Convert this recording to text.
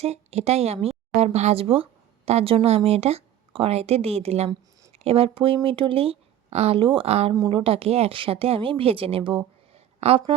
এটাই আমি এবার ভাজবো, তার জন্য আমি এটা কড়াইতে দিয়ে দিলাম। এবার পুঁই মিটুলি, আলু আর মূলোটাকে একসাথে আমি ভেজে নেব। আপনারা।